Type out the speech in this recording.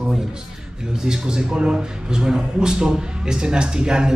De los discos de color. Pues bueno, justo este Nasty Gal de